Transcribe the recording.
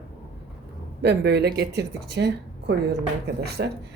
Ben böyle getirdikçe koyuyorum arkadaşlar.